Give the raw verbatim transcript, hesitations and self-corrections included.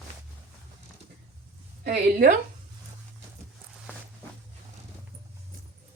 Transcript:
L.